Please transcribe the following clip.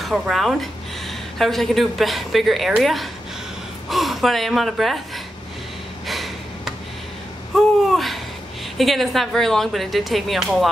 Around. I wish I could do a bigger area, but I am out of breath. Again, it's not very long, but it did take me a whole